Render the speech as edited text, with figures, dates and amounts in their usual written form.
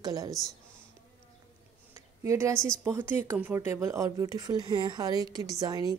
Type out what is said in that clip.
Colours. ये dresses बहुत ही comfortable और ब्यूटीफुल हैं। हर एक की डिज़ाइनिंग।